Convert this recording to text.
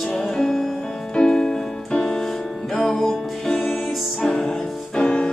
No peace I find.